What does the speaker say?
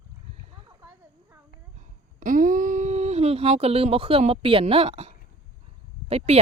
เฮาก็ลืมเอาเครื่องมาเปลี่ยนเนอะ ไปเปลี่ยน